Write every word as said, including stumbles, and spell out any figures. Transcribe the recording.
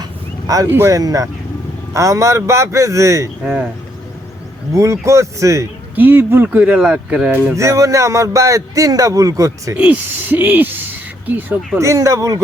আর কোয়েন না, আমার বাপে যে হ্যাঁ ভুল করছে। কি ভুল কইরা লাগ করে? জীবনে আমার ভাই তিনটা ভুল করছে। ইস ইস, কি সব তিনটা ভুল।